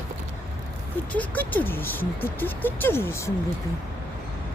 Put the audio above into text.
Gıcır gıcır yesin, gıcır gıcır yesin bebeğim.